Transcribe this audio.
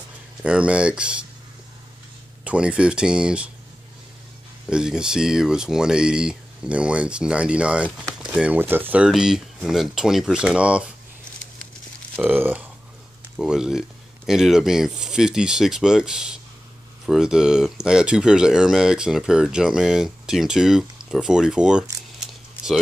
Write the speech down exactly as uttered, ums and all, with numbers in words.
Air Max twenty fifteens. As you can see, it was one eighty, and then went to ninety-nine. Then with the thirty and then twenty percent off, uh, what was it? Ended up being fifty-six bucks for the, I got two pairs of Air Max and a pair of Jumpman Team two for forty-four. So.